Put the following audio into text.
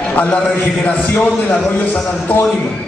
A la regeneración del arroyo San Antonio.